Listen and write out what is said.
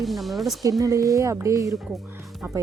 நம்மளோட ஸ்கின்னுலேயே அப்படியே இருக்கும். அப்போ.